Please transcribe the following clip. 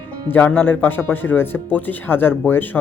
জার্নালের পাশাপাশি রয়েছে 25,000 বইয়ের।